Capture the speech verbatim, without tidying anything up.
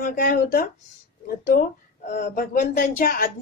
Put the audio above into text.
काय होतं, तो भगवंतांच्या आज्ञे.